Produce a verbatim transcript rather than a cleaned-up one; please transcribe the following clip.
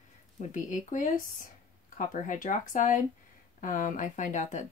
Would be aqueous. Copper hydroxide, um, I find out that